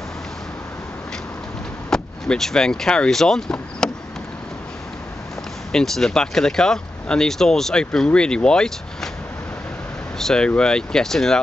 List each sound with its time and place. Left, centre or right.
1.9 s speech: centre
3.8 s a sound: centre
5.7 s speech: centre
10.1 s speech: centre